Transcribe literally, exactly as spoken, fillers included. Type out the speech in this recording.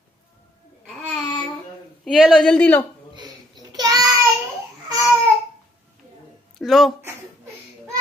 ये लो जल्दी लो। लो।